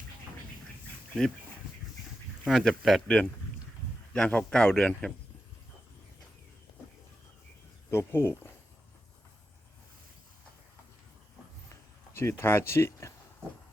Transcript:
นี่ น่าจะ8 เดือน ย่างเข้า9 เดือนครับ ตัวผู้ ชื่อทาชิ